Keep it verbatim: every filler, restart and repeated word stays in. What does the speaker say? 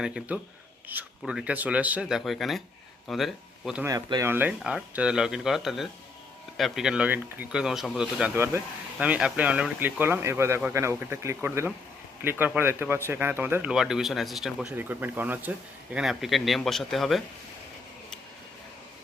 এখানে কিন্তু পুরো ডিটেলস চলে এসছে। দেখো, এখানে তোমাদের প্রথমে অ্যাপ্লাই অনলাইন, আর যাদের লগ ইন করা তাদের applicant log in click করে তোমার সম্পূর্ণ তথ্য জানতে পারবে। আমি অ্যাপ্লাই অনলাইনে ক্লিক করলাম। এরপর দেখো, এখানে ওকেতে ক্লিক করে দিলাম। ক্লিক করার পরে দেখতে পাচ্ছ, এখানে তোমাদের lower division assistant পোস্টে রিক্রুটমেন্ট করানো হচ্ছে। এখানে অ্যাপ্লিক্যান্ট নেম বসাতে হবে।